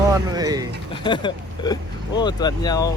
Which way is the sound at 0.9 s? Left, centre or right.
Centre.